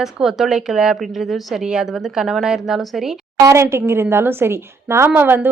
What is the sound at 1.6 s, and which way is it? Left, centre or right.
A woman's voice, centre.